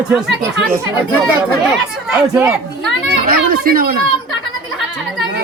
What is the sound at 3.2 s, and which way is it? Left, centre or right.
Speech, right.